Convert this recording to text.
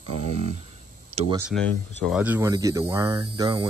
The what's the name? So I just want to get the wiring done.